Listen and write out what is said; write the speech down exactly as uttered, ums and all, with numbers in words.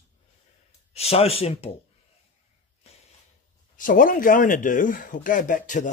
So simple. So what I'm going to do, we'll go back to the